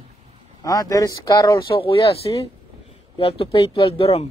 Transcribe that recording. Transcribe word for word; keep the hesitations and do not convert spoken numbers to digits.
Ah, there is car also, kuya. See? You have to pay twelve dirham.